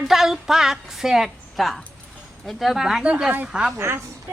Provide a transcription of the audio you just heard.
ডাল পাকছে একটা, এটা ভাঙ্গে খাবো।